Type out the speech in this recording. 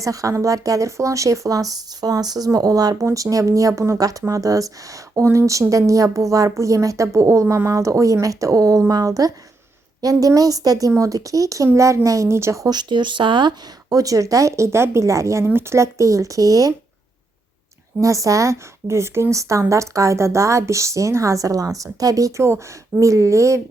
Xanımlar gəlir, filan şey filansızmı olar? Bunun üçün niyə bunu qatmadınız? Onun içində niyə bu var? Bu yeməkdə bu olmamalıdır, o yeməkdə o olmalıdır. Yəni demək istədiyim odur ki, kimlər nəyi necə xoşlayırsa, o cür də edə bilər. Yəni mütləq deyil ki, nəsə düzgün standart qaydada bişsin, hazırlansın. Təbii ki, o milli.